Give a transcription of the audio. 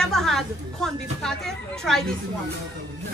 Ever had corned beef pate? Try this one.